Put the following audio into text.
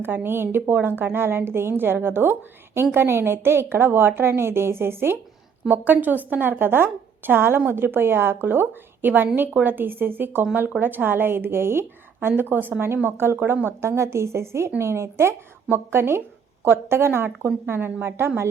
కానీ ఎండిపోవడం కానీ అలాంటిది ఏం జరగదు. ఇంకా నేనైతే ఇక్కడ వాటర్ అనేది వేసేసి మొక్కను చూస్తున్నారు కదా, చాలా ముదిరిపోయే ఆకులు ఇవన్నీ కూడా తీసేసి కొమ్మలు కూడా చాలా ఎదిగాయి. అందుకోసమని మొక్కలు కూడా మొత్తంగా తీసేసి నేనైతే మొక్కని కొత్తగా నాటుకుంటున్నాను అనమాట. మళ్ళీ.